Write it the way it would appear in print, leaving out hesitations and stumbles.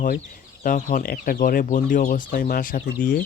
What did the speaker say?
হয়, তখন একটা ঘরে বন্দি অবস্থায় মার সাথে দিয়ে।